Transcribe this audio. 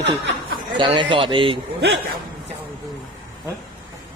สั่งให้ถอดเอง เจ้า